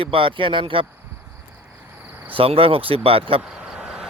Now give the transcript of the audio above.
บาทแค่นั้นครับ 260 บาทครับ